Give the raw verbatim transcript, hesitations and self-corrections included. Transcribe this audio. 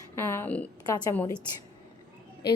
কাঁচামরিচ।